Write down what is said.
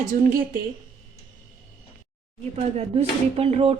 भाजून घेते. हे बघा, दुसरी पण रोट.